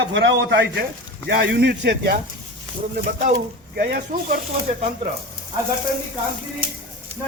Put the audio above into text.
ભરાવો થાય છે જ્યાં યુનિટ છે ત્યાં. હું તમને બતાવું કે અહીંયા શું કરતું હશે તંત્ર. આ ગટરની કામગીરી.